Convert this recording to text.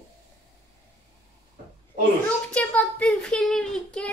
Oluś. Zróbcie pod tym filmikiem.